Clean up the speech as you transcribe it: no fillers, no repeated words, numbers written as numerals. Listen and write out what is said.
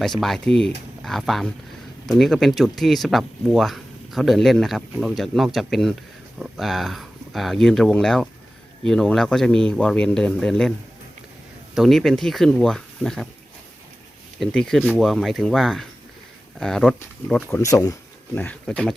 สบายๆที่อาฟาร์ม ตรงนี้ก็เป็นจุดที่สำหรับวัวเขาเดินเล่นนะครับ นอกจากเป็น ยืนระวงแล้ว ยืนระวงแล้วก็จะมีบริเวณเดินเดินเล่น ตรงนี้เป็นที่ขึ้นวัวนะครับ เป็นที่ขึ้นวัวหมายถึงว่า รถขนส่งนะก็จะมา